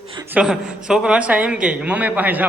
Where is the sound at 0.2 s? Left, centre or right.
Centre.